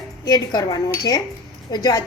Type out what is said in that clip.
Add કરવાનો છે. તો જો આ.